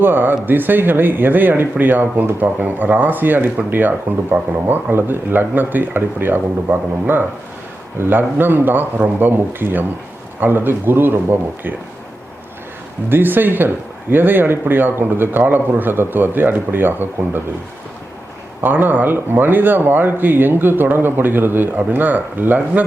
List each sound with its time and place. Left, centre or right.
0.0 s speech: right
13.1 s speech: right
18.6 s speech: right